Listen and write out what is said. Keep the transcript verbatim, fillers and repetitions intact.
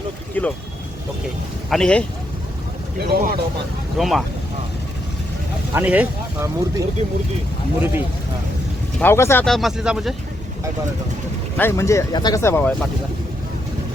Kilo, okay. आणि हे रोमा. आणि हे? मूर्ती. मुरबी. भाव कसा आहे आता मछलीचा? म्हणजे नाही, म्हणजे याचा कसा भाव आहे बाकीचा?